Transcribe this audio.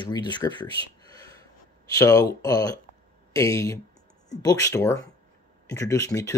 Read the scriptures. So a bookstore introduced me to